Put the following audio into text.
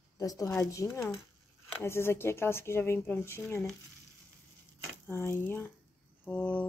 Das torradinhas, ó. Essas aqui é aquelas que já vem prontinha, né? Aí, ó, vou.